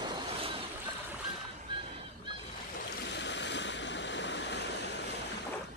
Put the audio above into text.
(no speech)